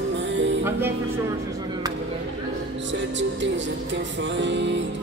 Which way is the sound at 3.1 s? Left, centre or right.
Right.